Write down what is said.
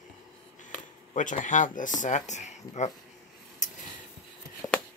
Which I have this set, but.